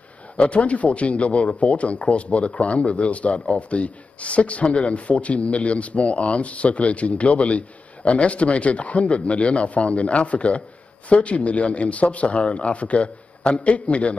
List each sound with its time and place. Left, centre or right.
0.4 s speech: left